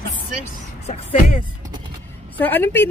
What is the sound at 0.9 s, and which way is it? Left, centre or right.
Speech, left.